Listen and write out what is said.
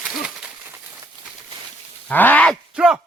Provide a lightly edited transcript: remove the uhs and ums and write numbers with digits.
Hai, chro.